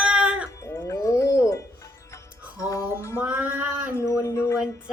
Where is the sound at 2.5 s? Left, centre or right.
Left.